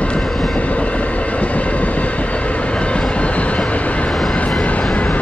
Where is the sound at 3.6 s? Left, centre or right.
Left.